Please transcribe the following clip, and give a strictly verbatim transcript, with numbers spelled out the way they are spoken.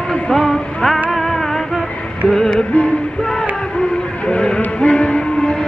Entraves. Debout, debout, debout.